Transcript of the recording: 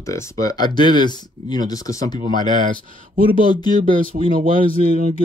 This, but I did this, you know, just because some people might ask, what about GearBest? You know, why is it on Gear?